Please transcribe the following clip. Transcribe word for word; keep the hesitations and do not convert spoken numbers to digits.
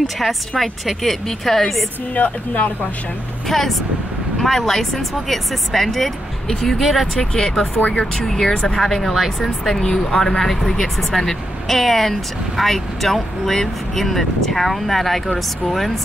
Test my ticket because it's not, it's not a question. Because my license will get suspended. If you get a ticket before your two years of having a license, then you automatically get suspended. And I don't live in the town that I go to school in.